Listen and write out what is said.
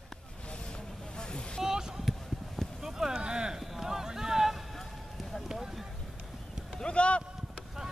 Super! Druga!